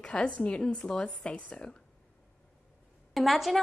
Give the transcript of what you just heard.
Because Newton's laws say so. Imagine.